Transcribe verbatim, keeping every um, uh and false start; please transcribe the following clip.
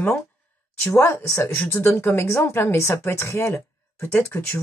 Tu vois, ça, je te donne comme exemple, hein, mais ça peut être réel. Peut-être que tu